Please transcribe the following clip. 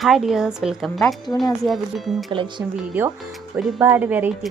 Hi dears, welcome back to Naziya boutique new collection video. ഒരുപാട് variety.